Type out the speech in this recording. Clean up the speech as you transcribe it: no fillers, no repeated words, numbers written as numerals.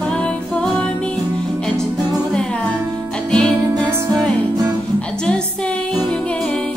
For me, and you know that I didn't ask for it. I just say you.